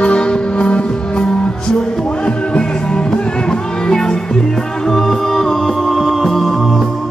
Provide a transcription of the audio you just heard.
Si hoy vuelves, de mañas te hago.